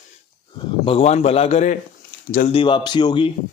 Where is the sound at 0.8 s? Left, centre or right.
Left.